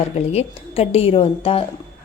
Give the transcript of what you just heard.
ಕಡ್ಡಿ ಇರುವಂಥ.